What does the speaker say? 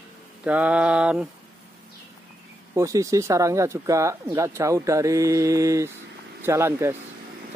Dan posisi sarangnya juga nggak jauh dari jalan guys.